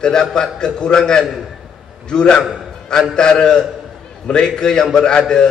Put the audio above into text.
Terdapat kekurangan jurang antara mereka yang berada.